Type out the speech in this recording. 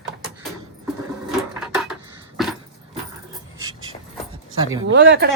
ಸರಿ. ಹೋಗ ಕಡೆ.